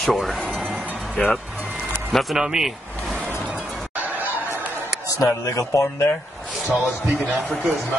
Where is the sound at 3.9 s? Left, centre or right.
Right.